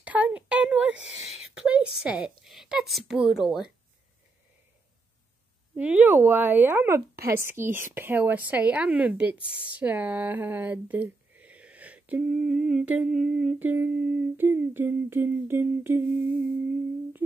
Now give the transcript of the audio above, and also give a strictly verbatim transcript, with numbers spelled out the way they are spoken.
Tongue and playset. That's brutal. You know why? I'm a pesky parasite. I'm a bit sad. Dun, dun, dun, dun, dun, dun, dun, dun.